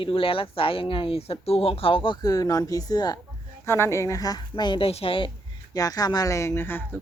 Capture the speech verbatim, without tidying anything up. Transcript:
ดูแลรักษายังไงศัตรูของเขาก็คือหนอนผีเสื้อ เท่านั้นเองนะคะ ไม่ได้ใช้ยาฆ่าแมลงนะคะ